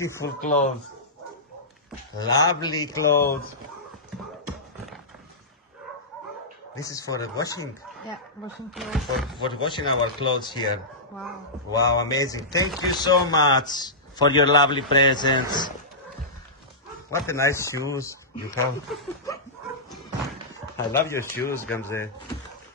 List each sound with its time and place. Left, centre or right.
0.0 s speech: centre
0.4 s speech: left
2.1 s speech: centre
6.7 s speech: centre
8.7 s speech: centre
9.5 s speech: centre
11.7 s speech: centre
17.1 s speech: centre
20.7 s speech: centre